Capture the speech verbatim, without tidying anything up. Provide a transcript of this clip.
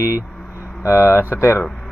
uh, setir.